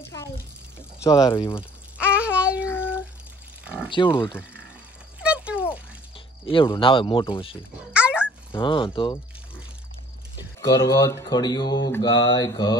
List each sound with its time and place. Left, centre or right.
0.1 s a sound: centre
0.7 s speech: centre
2.1 s child singing: centre
2.6 s a sound: centre
3.9 s speech: centre
5.2 s a sound: centre
6.1 s speech: centre
7.9 s dog: centre
8.5 s speech: centre
10.8 s speech: centre